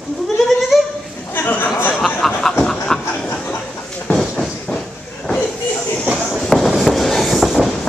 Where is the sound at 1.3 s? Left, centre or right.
Left.